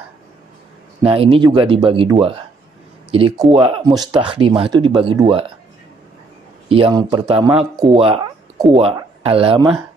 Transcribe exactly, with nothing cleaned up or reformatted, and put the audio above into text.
Nah, ini juga dibagi dua. Jadi quwa mustakhdimah itu dibagi dua. Yang pertama quwa quwa alamah.